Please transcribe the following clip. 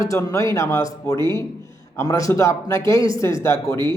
জন্যই নামাজ পড়ি, আমরা শুধু আপনাকেই সেজদা করি।